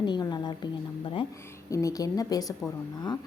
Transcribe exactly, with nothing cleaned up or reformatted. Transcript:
நீங்களும் நல்லா இருப்பீங்க நம்புகிறேன். இன்றைக்கி என்ன பேச போகிறோன்னா,